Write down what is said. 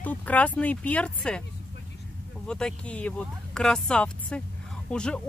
Тут красные перцы. Вот такие вот красавцы. Уже